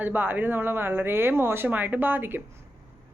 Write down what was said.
അത് ഭാവിയിൽ നമ്മളെ വളരെ മോശമായിട്ട് ബാധിക്കും.